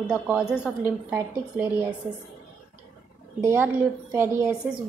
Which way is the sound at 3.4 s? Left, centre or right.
Centre.